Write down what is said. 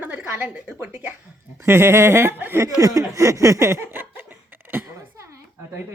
ഒരു കലുണ്ട്, ഇത് പൊട്ടിക്കാം.